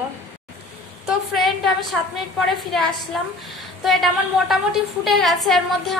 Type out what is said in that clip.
তো ফ্রেন্ড, আমি 7 মিনিট পরে ফিরে আসলাম। তো এটা আমার মোটামুটি ফুটে গেছে। এর মধ্যে